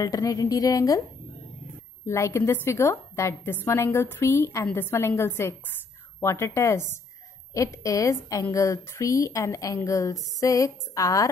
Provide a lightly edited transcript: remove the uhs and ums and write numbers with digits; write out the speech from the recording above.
Alternate interior angle. Like in this figure, that this one angle 3 and this one angle 6. What it is? It is angle 3 and angle 6 are